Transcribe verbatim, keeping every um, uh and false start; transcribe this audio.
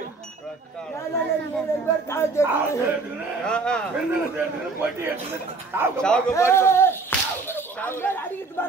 பொட்டி எடுத்துன்னு. சாவுக்கு. அடிக்கிறது.